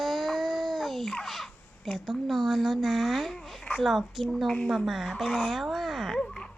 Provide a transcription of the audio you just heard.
ย เดี๋ยวต้องนอนแล้วนะ หลอกกินนมหมาหมาไปแล้วอะ